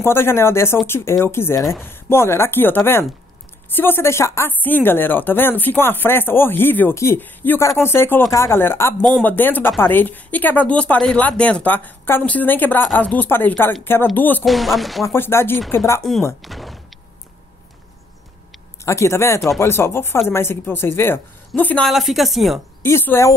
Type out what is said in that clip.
Quanta janela dessa eu quiser, né? Bom, galera, aqui, ó, tá vendo? Se você deixar assim, galera, ó, tá vendo? Fica uma fresta horrível aqui. E o cara consegue colocar, galera, a bomba dentro da parede e quebra duas paredes lá dentro, tá? O cara não precisa nem quebrar as duas paredes. O cara quebra duas com uma quantidade de quebrar uma. Aqui, tá vendo, tropa? Olha só, vou fazer mais isso aqui pra vocês verem, ó. No final ela fica assim, ó. Isso é